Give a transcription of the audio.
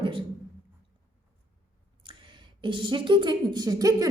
Şirket.